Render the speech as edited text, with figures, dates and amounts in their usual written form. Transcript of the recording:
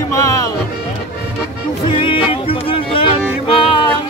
Não fiques desanimado.